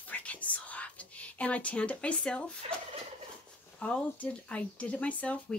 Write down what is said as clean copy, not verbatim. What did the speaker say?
Freaking soft. And I tanned it myself. I did it myself. We